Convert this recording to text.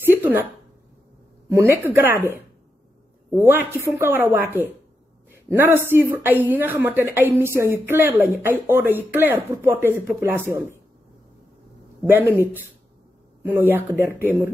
Surtout nag mu nekk gradé, waat ci fu mu ko war a waatee, nar a suivre ay yi nga xamante ne ay mission yu claire lañu, ay ordre yu clair pour protéger population bi. Benn nit mënoo yàq der 100.